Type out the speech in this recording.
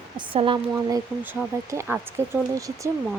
আসসালামু আলাইকুম সবাইকে। আজকে চলে এসেছি।